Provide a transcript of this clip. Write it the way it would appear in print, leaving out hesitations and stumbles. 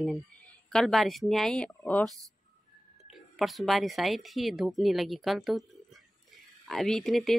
कल बारिश नहीं आई और परसों बारिश आई थी, धूप नहीं लगी कल, तो अभी इतनी तेज।